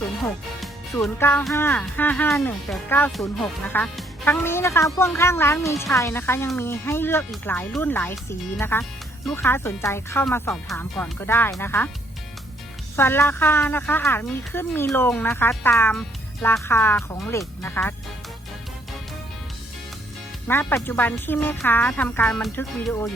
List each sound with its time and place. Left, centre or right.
1.0 s speech: centre
13.0 s speech: centre
20.5 s speech: centre